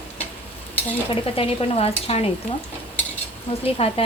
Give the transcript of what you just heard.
कारण कढीपत्त्याने पण वास छान येतो. मोस्टली खाता.